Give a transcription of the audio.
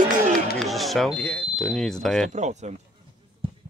Mówisz, że strzał? To nic, daje. 100%.